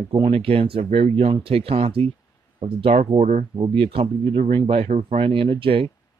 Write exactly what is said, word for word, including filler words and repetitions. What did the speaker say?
Going against a very young Tay Conti of the Dark Order, will be accompanied to the ring by her friend Anna Jay.